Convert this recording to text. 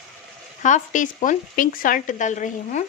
Half teaspoon pink salt डाल रही हूँ।